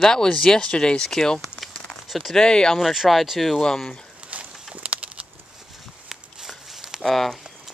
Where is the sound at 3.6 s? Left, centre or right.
Centre.